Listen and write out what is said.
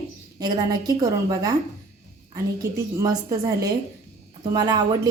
एकदा नक्की करून बघा आणि किती मस्त झाले. तुम्हाला आवडली.